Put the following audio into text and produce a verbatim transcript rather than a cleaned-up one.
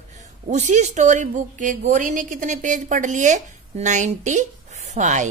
उसी story book के गोरी ने कितने पेज पढ़ लिए? Ninety five.